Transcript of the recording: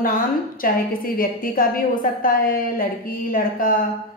नाम चाहे किसी व्यक्ति का भी हो सकता है, लड़की लड़का।